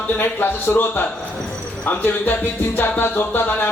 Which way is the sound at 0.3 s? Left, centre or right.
Left.